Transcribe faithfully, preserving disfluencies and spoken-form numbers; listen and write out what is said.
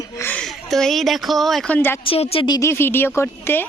তো এই দেখো, এখন যাচ্ছে হচ্ছে দিদি ভিডিও করতে।